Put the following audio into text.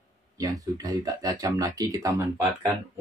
Yang sudah tidak tajam lagi kita manfaatkan.